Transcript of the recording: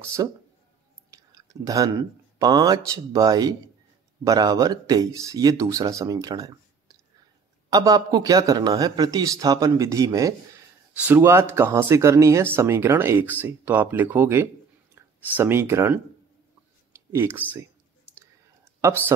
धन 5y बराबर 23, ये दूसरा समीकरण है। अब आपको क्या करना है, प्रतिस्थापन विधि में शुरुआत कहां से करनी है, समीकरण 1 से। तो आप लिखोगे समीकरण 1 से। अब।